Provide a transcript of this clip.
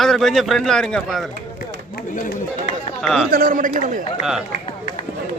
Father கொஞ்சம் ஃப்ரெண்ட்ல இருங்க father. தலைவர் மட்டும். ஆ.